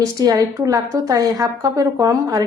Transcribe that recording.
মিষ্টি আর একটু লাগতো, তাই হাফ কাপের কম আর।